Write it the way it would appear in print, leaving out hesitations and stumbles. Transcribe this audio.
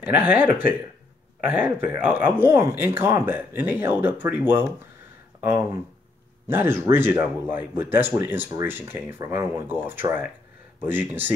And I had a pair. I wore them in combat, and they held up pretty well. Not as rigid I would like, but that's where the inspiration came from. I don't want to go off track. But as you can see,